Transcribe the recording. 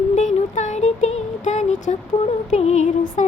గుండెను తాడితే దాని చప్పుడు పేరు.